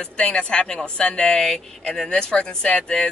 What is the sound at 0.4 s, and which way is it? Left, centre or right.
Speech, left.